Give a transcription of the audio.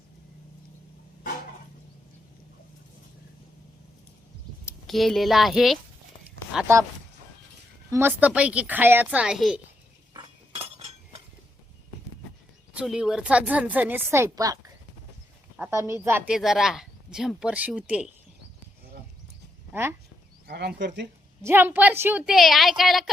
केलेला आहे. आता मस्तपैकी खायचा आहे चुलीवरचा झणझणीत स्वयंपाक. आता मी जाते जरा झंपर शिवते. हा. आराम करते. झंपर शिवते ऐकायला.